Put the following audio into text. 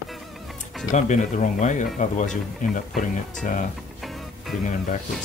So don't bend it the wrong way, otherwise you'll end up putting it in backwards.